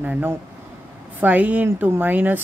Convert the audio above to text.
பண்ணணும். 5 into minus.